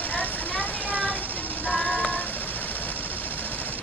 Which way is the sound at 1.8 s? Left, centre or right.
Right.